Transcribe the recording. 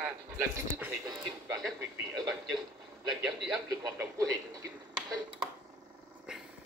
Làm kích thích hệ thần kinh và các huyệt vị ở bàn chân, làm giảm đi áp lực hoạt động của hệ thần kinh. Tăng.